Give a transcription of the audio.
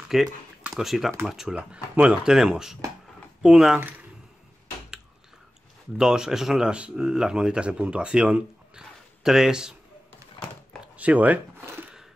Qué cosita más chula. Bueno, tenemos una, dos, esas son las monitas de puntuación. Tres, sigo, ¿eh?